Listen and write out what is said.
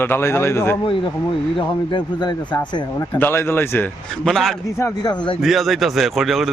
ডালাই ডালাইতেছে। এরকম এরকম আছে অনেক। ডালাই ডালাইছে মানে দিছে না, দিতেছে। দিয়া যাইতাছে, করিয়া।